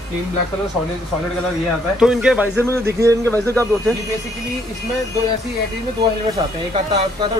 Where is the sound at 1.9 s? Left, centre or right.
Centre.